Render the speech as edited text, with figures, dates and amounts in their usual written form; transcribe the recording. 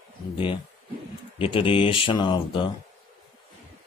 The deterioration of the